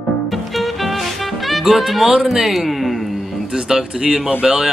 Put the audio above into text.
Good morning! Het is dag 3 in Marbella.